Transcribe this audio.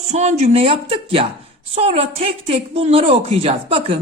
Son cümle yaptık ya. Sonra tek tek bunları okuyacağız. Bakın.